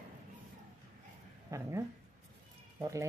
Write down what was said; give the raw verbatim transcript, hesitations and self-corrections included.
பாருங்கள், ஒரு லைன்.